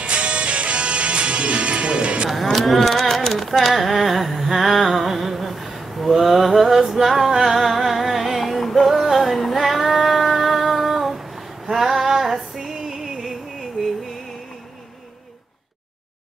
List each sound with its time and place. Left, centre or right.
0.0 s music: right
2.2 s a sound: centre
11.6 s female singing: centre